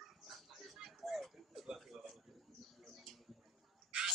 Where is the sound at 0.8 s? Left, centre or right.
Centre.